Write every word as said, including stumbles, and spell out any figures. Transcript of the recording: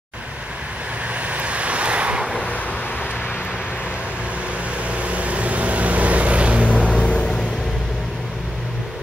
(no speech)